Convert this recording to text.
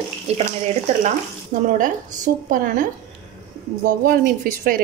இப்போ நம்ம இதை எடுத்துடலாம். நம்மளோட சூப்பரான வவ்வால் மீன் ஃபிஷ் ஃப்ரை.